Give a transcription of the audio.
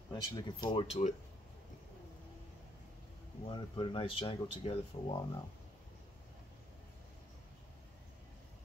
I'm actually looking forward to it. I wanted to put a nice Django together for a while now.